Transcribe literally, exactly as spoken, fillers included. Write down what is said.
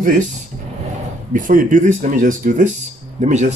This, before you do this, let me just do this. Let me just